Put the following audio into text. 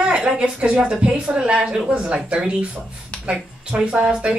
Like if, because you have to pay for the lash, it was like 30, like 25, 30.